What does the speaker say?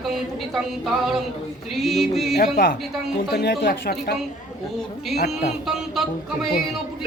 পুটিতং তারং ত্রিবীজং এপা, পুটিতং বলতে নিয়ে আয় তো 108টা। কোটিং আটটা। তং তৎকমেন।